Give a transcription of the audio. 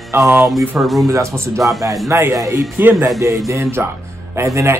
We've heard rumors that's supposed to drop at night at 8 p.m. that day, then drop. And then at